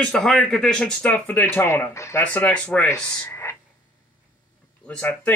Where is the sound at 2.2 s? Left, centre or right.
Left.